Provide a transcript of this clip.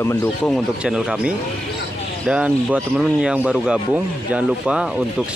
Mendukung untuk channel kami. Dan buat teman-teman yang baru gabung, jangan lupa untuk